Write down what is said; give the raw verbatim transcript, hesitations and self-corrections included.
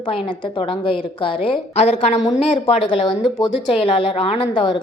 பயணத்தை தொடங்க இருக்காரு. அதற்கான முன்னேற்பாடுகளை வந்து பொதுச் செயலாளர் ஆனந்த் அவர்கள்.